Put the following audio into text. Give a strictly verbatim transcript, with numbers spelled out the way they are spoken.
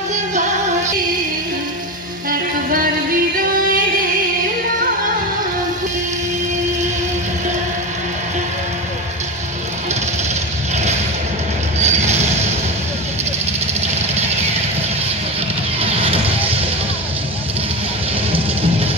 একবার বিদায় দে মা।